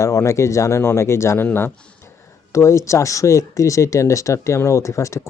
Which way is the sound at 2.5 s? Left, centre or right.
Left.